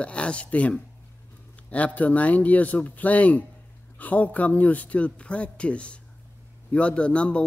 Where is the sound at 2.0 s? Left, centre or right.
Left.